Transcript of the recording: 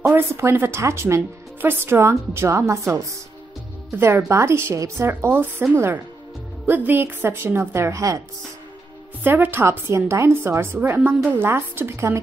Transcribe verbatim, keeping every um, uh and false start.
or as a point of attachment for strong jaw muscles. Their body shapes are all similar, with the exception of their heads. Ceratopsian dinosaurs were among the last to become